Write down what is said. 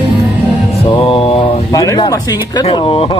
So, yun Malay mo, lang. masingit ka doon. Oo.